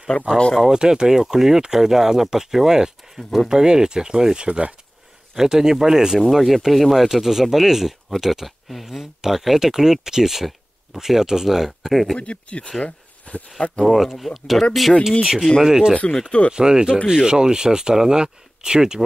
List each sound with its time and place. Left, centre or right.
0.1 s speech: left
0.7 s speech: centre
5.3 s speech: centre
6.3 s speech: centre
12.2 s speech: left
12.8 s a sound: left
13.8 s speech: centre
15.6 s speech: centre
16.1 s speech: left
16.5 s speech: centre